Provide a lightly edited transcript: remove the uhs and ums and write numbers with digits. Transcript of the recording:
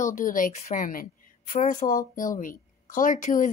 We'll do the experiment. First of all, we'll read. Color 2 is